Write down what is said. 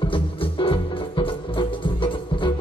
(no speech)